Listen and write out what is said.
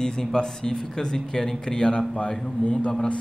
Dizem pacíficas e querem criar a paz no mundo, abraçando.